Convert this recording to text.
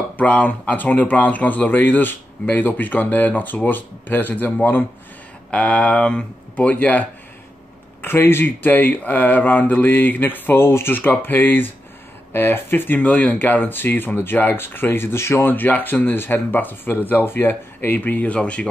Brown, Antonio Brown's gone to the Raiders. Made up he's gone there, not to us. Personally didn't want him. But yeah, crazy day around the league. Nick Foles just got paid 50 million guaranteed from the Jags. Crazy. DeSean Jackson is heading back to Philadelphia. AB has obviously